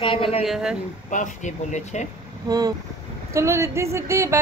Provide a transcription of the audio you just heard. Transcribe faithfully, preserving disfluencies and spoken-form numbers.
हो गया है। पफ जे बोले छे। हम्म चलो रिद्धि सिद्धि।